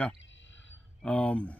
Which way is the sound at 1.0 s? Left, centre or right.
Centre.